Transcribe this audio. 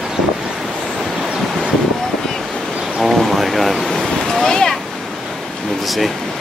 Oh my God. Let me see.